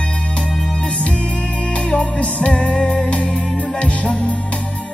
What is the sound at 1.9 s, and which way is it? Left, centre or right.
Music, left.